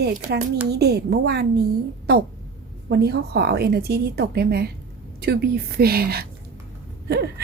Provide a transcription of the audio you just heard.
ดทครั้งนี้เดทเมื่อวานนี้ตก วันนี้เขาขอเอา energy ที่ตกได้ไหม To be fair.